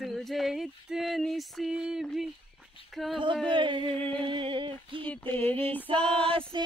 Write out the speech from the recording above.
तुझे इतनी सी भी खबर कि तेरी सांस।